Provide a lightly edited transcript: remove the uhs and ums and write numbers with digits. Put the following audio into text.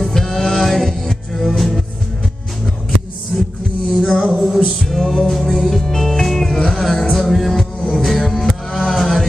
I hate jokes. I'll kiss you clean, oh, show me the lines of your moving body.